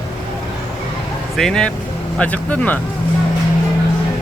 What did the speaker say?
Zeynep, acıktın mı?